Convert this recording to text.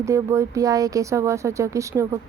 দেব বৈ পিয়ায়ে কেশব স চ কৃষ্ণ।